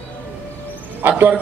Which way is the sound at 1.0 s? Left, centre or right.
Right.